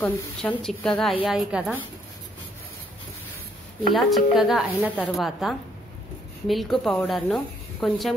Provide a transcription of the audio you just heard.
కొంచెం చిక్కగా అయ్యాయి కదా. ఇలా చిక్కగా అయిన తర్వాత మిల్క్ పౌడర్ను కొంచెం.